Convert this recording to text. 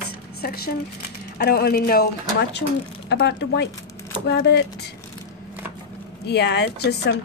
Section. I don't really know much about the White Rabbit. Yeah, it's just some.